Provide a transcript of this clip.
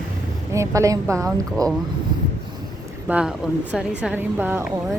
Ayan pala yung baon ko, oh. Baon. Sari-saring baon.